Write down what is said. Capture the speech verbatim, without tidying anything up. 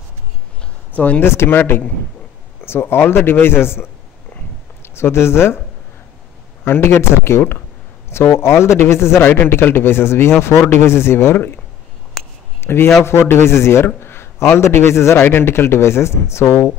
So in this schematic, so all the devices, so this is the AND gate circuit. So all the devices are identical devices. We have four devices here. We have four devices here. All the devices are identical devices. So